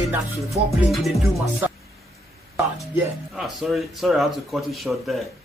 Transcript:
In action, foreplay, we dey do massage. Yeah. Ah, sorry, I had to cut it short there.